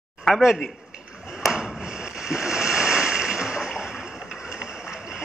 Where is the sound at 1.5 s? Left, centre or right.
Centre.